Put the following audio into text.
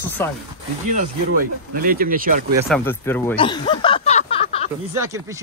С усами. Иди нас, герой, налейте мне чарку, я сам тут впервой. Нельзя кирпичи.